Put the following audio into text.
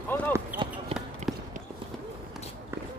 好到。